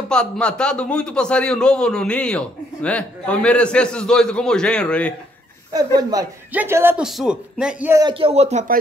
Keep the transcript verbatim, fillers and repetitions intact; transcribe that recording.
Matado muito passarinho novo no ninho, né? Pra merecer esses dois como genro aí. É bom demais. Gente, é lá do sul, né? E aqui é o outro rapaz.